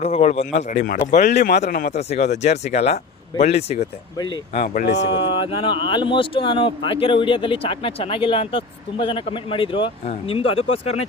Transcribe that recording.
ಹುಡುಗರುಗಳು ಬಂದ್ಮೇಲೆ ರೆಡಿ ಮಾಡಿ. ಬಳ್ಳಿ ಮಾತ್ರ ನಮ್ಮ ಹತ್ರ ಸಿಗೋದು, ಜೇರ್ ಸಿಗಲ್ಲ, ಬಳ್ಳಿ ಸಿಗುತ್ತೆ. ಬಳ್ಳಿ. ಹಾಂ, ಬಳ್ಳಿ ಸಿಗುತ್ತೆ. ನಾನು ಆಲ್ಮೋಸ್ಟ್ ಹಾಕಿರೋ ವಿಡಿಯೋದಲ್ಲಿ ಚಾಕ್ನ ಚೆನ್ನಾಗಿಲ್ಲ ಅಂತ ತುಂಬಾ ಜನ ಕಮೆಂಟ್ ಮಾಡಿದ್ರು. ನಿಮ್ದು ಅದಕ್ಕೋಸ್ಕರನೇ.